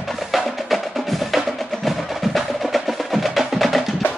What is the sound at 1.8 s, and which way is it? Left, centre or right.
Percussion, centre.